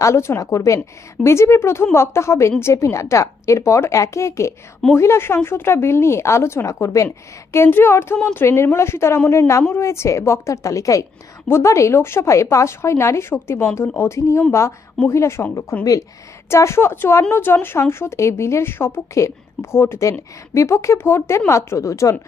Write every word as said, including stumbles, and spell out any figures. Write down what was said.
আলোচনা করবেন। বিজেপির প্রথম বক্তা হবেন জেপি নাড্ডা। এরপর একে একে মহিলা সাংসদরা বিল নিয়ে আলোচনা করবেন। কেন্দ্রীয় অর্থমন্ত্রী নির্মলা সীতারামনের নামও রয়েছে বক্তার তালিকায়। বুধবারই লোকসভায় পাশ হয় নারী শক্তি বন্ধন অধিনিয়ম বা মহিলা সংরক্ষণ বিল। চারশো চুয়ান্ন জন সাংসদ এই বিলের সপক্ষে ভোট দেন, বিপক্ষে ভোট দেন মাত্র দুজন।